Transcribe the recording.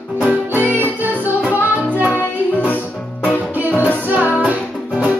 Leaders of our days, give us a.